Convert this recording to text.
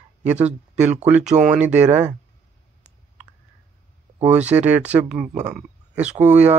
ये तो बिल्कुल ही 54 ही दे रहा है। कोई से रेट से इसको यार।